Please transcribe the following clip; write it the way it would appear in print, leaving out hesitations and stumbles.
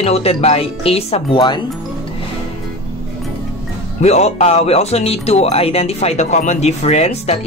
Denoted by A sub 1. We also need to identify the common difference, that